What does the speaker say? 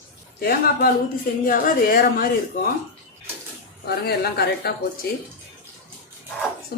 தேங்காய் பால் ஊற்றி செஞ்சாலும் அது வேறு மாதிரி இருக்கும். பாருங்கள், எல்லாம் கரெக்டாக போச்சு.